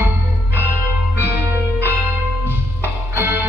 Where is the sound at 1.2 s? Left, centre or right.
Right.